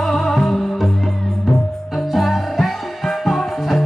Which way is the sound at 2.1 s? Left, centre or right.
Centre.